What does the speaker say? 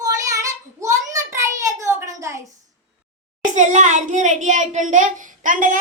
പൊളിയാണ്. ഒന്ന് ട്രൈ ചെയ്ത് നോക്കണം ഗൈസ്. എല്ലാം അരിഞ്ഞ് റെഡി ആയിട്ടുണ്ട്. കണ്ട.